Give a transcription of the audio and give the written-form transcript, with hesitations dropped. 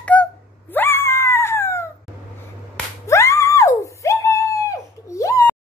Wow! Wow! Finish! Yeah!